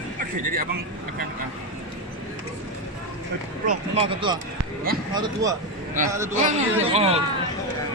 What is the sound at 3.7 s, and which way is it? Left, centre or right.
Speech, centre.